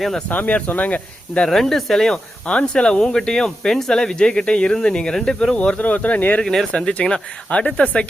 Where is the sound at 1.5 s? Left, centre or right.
Centre.